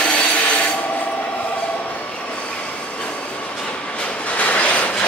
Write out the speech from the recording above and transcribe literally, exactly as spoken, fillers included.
(no speech)